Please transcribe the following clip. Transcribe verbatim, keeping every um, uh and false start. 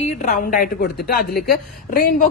Round ആയിട്ട് കൊടുത്തിട്ട് അതിലേക്ക് റെയിൻബോ.